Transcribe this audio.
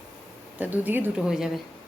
তা দুদিকে দুটো হয়ে যাবে।